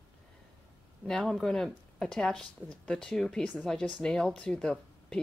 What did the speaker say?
Now I'm going to attach the two pieces I just nailed to the piece.